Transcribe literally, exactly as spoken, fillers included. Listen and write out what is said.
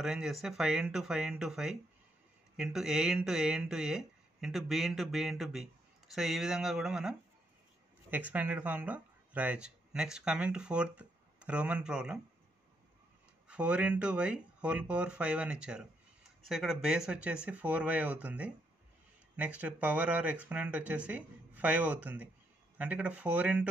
Arrange చేస్తే five into five into five into a into a into a into b into b into b. So ఈ విధంగా కూడా మనం expanded ఫామ్లో రాయొచ్చు. Next coming to fourth Roman problem, four into y whole power five అని ఇచ్చారు. So ఇక్కడ base వచ్చేసి ఫోర్ వై అవుతుంది. Next power are exponent వచ్చేసి ఫైవ్ అవుతుంది. అంటే ఇక్కడ ఫోర్ ఇంటూ